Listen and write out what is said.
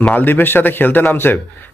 মালদ্বীপের সাথে খেলতে নামছে।